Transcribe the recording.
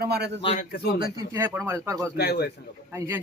मारायचं, दोन दोन तीन तीन आहे पण मारायचं. काय वय सांगा? आणि ज्यांच्या.